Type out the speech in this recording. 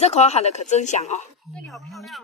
这口号喊的可真响哦！这里好漂亮。